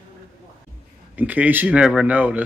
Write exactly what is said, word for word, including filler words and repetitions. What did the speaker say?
In case you never noticed,